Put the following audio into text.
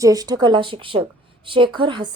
ज्येष्ठ कला शिक्षक शेखर.